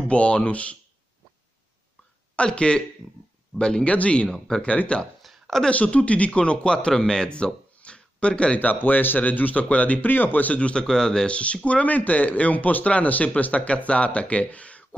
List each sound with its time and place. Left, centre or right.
0.1 s a man's voice: left
2.3 s speech: left
3.0 s speech: centre
3.5 s speech: left
3.9 s a man's voice: left
5.2 s a sound: centre
5.9 s speech: left
8.5 s speech: left
10.0 s speech: left
10.6 s speech: left
10.9 s speech: centre
11.2 s a man's voice: left